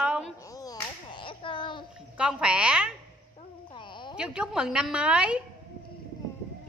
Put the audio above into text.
Không? Con khỏe. Con khỏe. Chúc mừng năm mới.